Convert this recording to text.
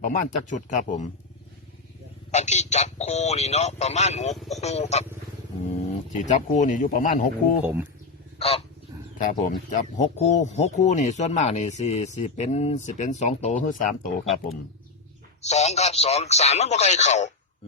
ประมาณจักชุดครับผม อันที่จับคู่นี่เนาะประมาณหกคู่ครับ ที่จับคู่นี่อยู่ประมาณหกคู่ ผม ครับ ครับผมจับหกคู่หกคู่นี่ส่วนมากนี่สิเป็นสองโตหรือสามโตครับผม สองครับสองสามมันบ่ใครเข้า